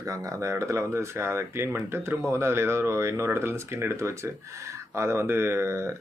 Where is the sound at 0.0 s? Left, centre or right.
Right.